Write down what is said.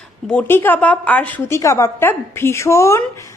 বটি কাবাব আর সুতি কাবাবটা ভীষণ।